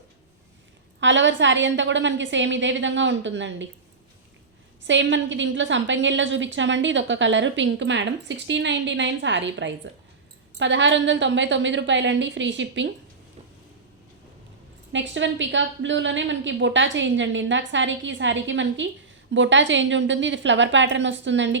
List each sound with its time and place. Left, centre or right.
0.9 s a woman's voice: right
4.8 s a woman's voice: right
14.9 s a woman's voice: right